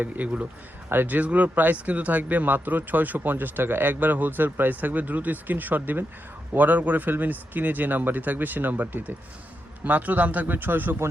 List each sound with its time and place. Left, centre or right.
0.0 s a man's voice: right